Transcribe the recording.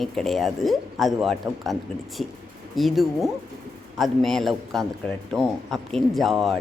கிடையாது. அது வாட்டம் உட்காந்துக்கிடுச்சு. இதுவும் அது மேலே உட்காந்துக்கிடட்டும் அப்படின்னு.